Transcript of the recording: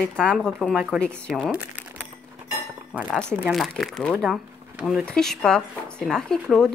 Des timbres pour ma collection. Voilà, c'est bien marqué Claude. Hein. On ne triche pas, c'est marqué Claude.